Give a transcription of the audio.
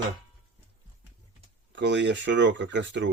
Коли є широка каструля.